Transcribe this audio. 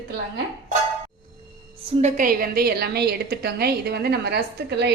எடுத்துக்கலாங்க. சுண்டைக்காய் வந்து எல்லாமே எடுத்துட்டோங்க. இது வந்து நம்ம ரசத்துக்கெல்லாம்.